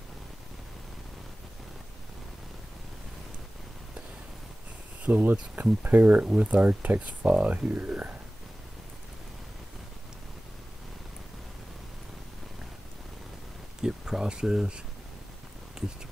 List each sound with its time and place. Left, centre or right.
5.0 s speech: right
13.8 s speech: centre
15.8 s a sound: centre